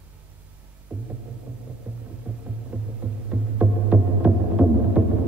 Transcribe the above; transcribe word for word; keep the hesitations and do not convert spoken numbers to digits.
(no speech)